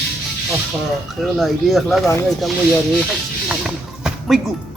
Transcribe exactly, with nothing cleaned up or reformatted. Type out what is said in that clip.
আহা, কেউ নাই রে, একলা গান গাইতাম বইয়া রে। মুইগু।